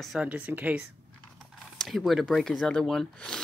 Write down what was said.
Son, just in case he were to break his other one.